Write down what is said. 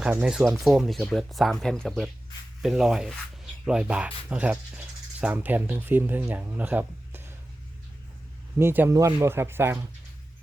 ครับในส่วนโฟมนี่ก็เบิด3แผ่นก็เบิดเป็น100บาทนะครับ3แผ่นทั้งฟิล์มทั้งหยังนะครับ มีจำนวนบ่ครับสร้าง